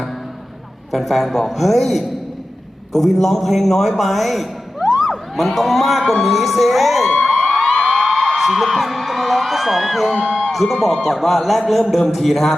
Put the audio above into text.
แฟนๆบอกเฮ้ย กวินร้องเพลงน้อยไป มันต้องมากกว่านี้สิ ศิลปินจะมาร้องแค่สองเพลง คือต้องบอกก่อนว่าแรกเริ่มเดิมทีนะฮะ